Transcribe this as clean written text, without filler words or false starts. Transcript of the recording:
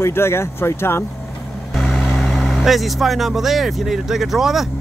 Digger, 3 ton. There's his phone number there if you need a digger driver.